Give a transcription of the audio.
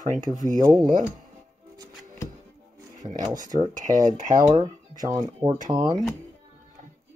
Frank Viola, Van Elster, Tad Power, John Orton.